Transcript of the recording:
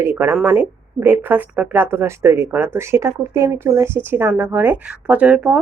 করা, মানে ব্রেকফাস্ট বা প্রাতরাশ তৈরি করা। তো সেটা করতে আমি চলে এসেছি রান্নাঘরে। ফজরের পর।